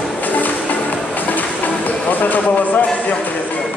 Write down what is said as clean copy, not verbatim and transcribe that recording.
Вот это было совсем близко.